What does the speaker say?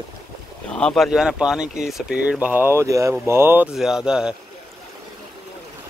यहाँ पर जो है ना पानी की स्पीड बहाव जो है वो बहुत ज़्यादा है।